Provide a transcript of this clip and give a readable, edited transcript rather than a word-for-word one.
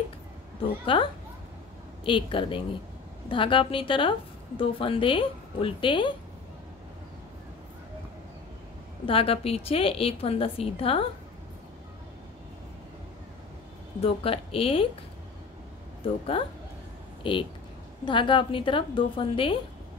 2 का 1 कर देंगे। धागा अपनी तरफ, 2 फंदे उल्टे, धागा पीछे, एक फंदा सीधा, 2 का 1, 2 का 1, धागा अपनी तरफ, 2 फंदे।